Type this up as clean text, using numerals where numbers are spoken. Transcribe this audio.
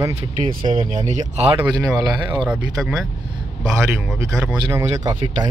7:57 यानी कि 8 बजने वाला है और अभी तक मैं बाहर ही हूँ। अभी घर पहुँचने में मुझे काफ़ी टाइम।